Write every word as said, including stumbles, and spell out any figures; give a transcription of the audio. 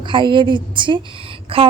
খাইয়ে দিচ্ছি। খাওয়া।